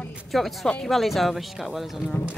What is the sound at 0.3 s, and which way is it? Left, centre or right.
Speech, centre.